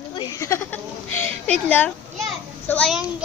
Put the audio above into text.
Wait lang. So, ayan.